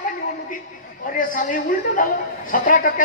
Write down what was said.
निवडणुकीत. अरे साले, उलट झालं. 17 टक्के.